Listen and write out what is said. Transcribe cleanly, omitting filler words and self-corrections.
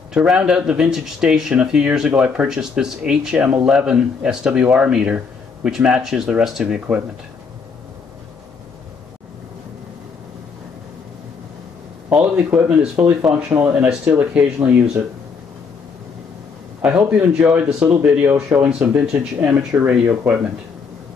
To round out the vintage station, a few years ago I purchased this HM11 SWR meter, which matches the rest of the equipment. All of the equipment is fully functional and I still occasionally use it. I hope you enjoyed this little video showing some vintage amateur radio equipment.